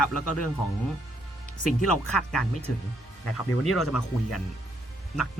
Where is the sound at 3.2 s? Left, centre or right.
Left.